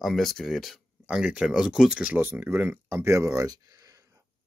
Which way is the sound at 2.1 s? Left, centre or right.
Right.